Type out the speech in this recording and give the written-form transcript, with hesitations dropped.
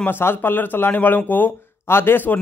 Massage parlour चलाने वालों को आदेश और।